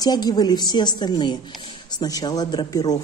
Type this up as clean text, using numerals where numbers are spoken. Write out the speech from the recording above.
Подтягивали все остальные. Сначала драпировка.